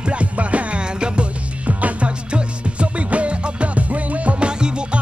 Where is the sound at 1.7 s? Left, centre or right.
Right.